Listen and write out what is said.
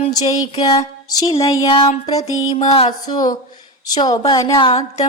ചൈക ശിലയാം പ്രതിമാസു ശോഭനാന്തം.